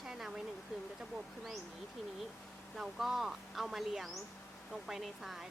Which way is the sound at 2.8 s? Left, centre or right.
Centre.